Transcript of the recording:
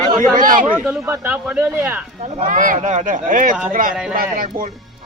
ભાઈ તાપડી. ગલુભા તાવ પડ્યો લે. અડા, અડા, અડા. એ છોકરા, છોકરા, બોલ.